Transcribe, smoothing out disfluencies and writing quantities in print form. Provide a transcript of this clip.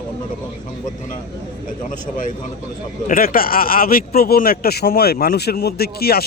অন্যরকম সংবর্ধনা, জনসভা, এই ধরনের কোনো শব্দ। এটা একটা আবেগপ্রবণ একটা সময়, মানুষের মধ্যে কি।